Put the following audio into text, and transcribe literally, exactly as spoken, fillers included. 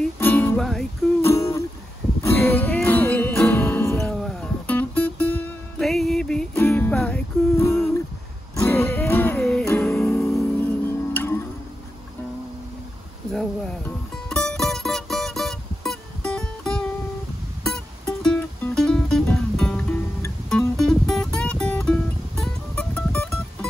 If I could change the world. Maybe if I could change the world.